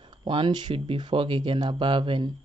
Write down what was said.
One should be 4 gig and above, and